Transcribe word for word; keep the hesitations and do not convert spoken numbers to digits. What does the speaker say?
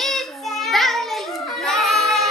It's